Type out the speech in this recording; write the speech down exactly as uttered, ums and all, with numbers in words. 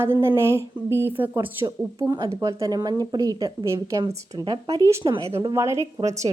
ആദ്യം തന്നെ ബീഫ് കുറച്ച് ഉപ്പും അതുപോലെ തന്നെ മഞ്ഞപ്പൊടി ഇട്ട് വേവിക്കാൻ വെച്ചിട്ടുണ്ട്. പരീക്ഷണമായതുകൊണ്ട് വളരെ കുറച്ച്.